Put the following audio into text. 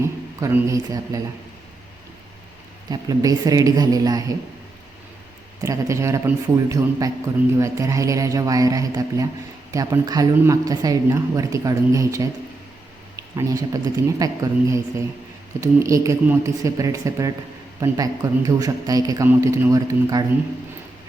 करून घ्यायचं आहे आपल्याला. ते आपलं बेस रेडी झालेलं आहे. तर आता त्याच्यावर आपण फूल ठेवून पॅक करून घेऊयात. त्या राहिलेल्या ज्या वायर आहेत आपल्या, त्या आपण खालून मागच्या साईडनं वरती काढून घ्यायच्या आहेत आणि अशा पद्धतीने पॅक करून घ्यायचं आहे. तर तुम्ही एक एक मोती सेपरेट सेपरेट पण पॅक करून घेऊ शकता, एकेका मोतीतून वरतून काढून.